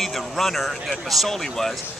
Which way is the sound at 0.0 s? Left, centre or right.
Centre.